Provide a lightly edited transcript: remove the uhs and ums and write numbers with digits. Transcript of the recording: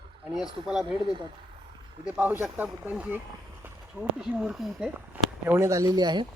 आणि या स्तूपाला भेट देतात. इथे पाहू शकता, बुद्धांची एक छोटीशी मूर्ती इथे ठेवण्यात आलेली आहे.